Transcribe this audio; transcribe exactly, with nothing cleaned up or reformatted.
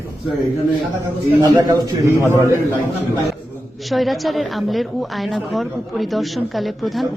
Sir, এখানে এই এই ধরনের লাইট ছিল না। স্বৈরাচারের আমলের উ আয়নাঘর উ পরিদর্শনকালে প্রধান।